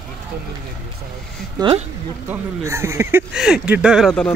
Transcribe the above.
ಗಿಡ್ಡ ಇರತ್ತ.